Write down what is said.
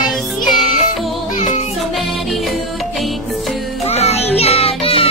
First day of school, so many new things to learn and do.